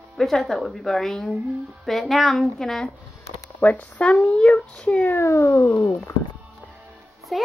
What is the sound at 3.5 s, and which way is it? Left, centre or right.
Speech, left.